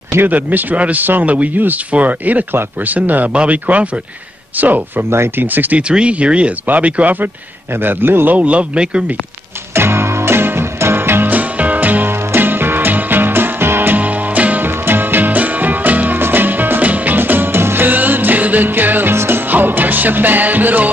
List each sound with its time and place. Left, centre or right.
0.3 s speech: right
5.1 s speech: right
5.4 s speech: right
5.8 s speech: right
7.7 s a man's voice: right
8.4 s speech: right
9.8 s music: right
11.3 s music: right
12.1 s music: right
14.7 s music: right
17.2 s music: right
19.1 s music: right